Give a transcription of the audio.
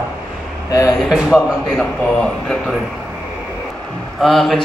Ïa ka jubab nangtei napoh directorate. Ka